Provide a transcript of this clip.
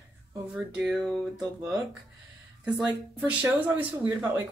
Overdo the look. Because like for shows, I always feel weird about like